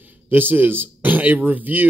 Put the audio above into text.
This is a review.